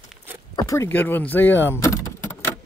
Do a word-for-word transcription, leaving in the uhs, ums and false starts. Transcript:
are pretty good ones. They um.